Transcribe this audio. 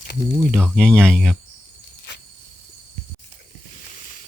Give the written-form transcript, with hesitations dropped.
อุ้ย ดอกใหญ่ๆ ครับ